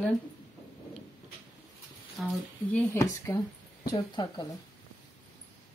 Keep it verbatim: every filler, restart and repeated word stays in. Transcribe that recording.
और ये है इसका चौथा कलर।